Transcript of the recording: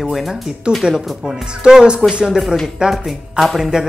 Buena si tú te lo propones. Todo es cuestión de proyectarte, aprender.